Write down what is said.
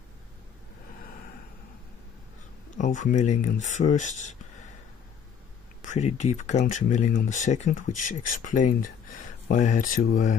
Overmilling on the first, pretty deep counter milling on the second, which explained why I had to